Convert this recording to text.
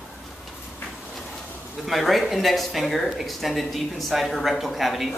With my right index finger extended deep inside her rectal cavity,